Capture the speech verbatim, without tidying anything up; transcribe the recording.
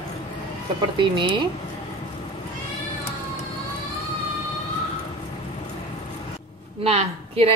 Seperti ini. Nah, kira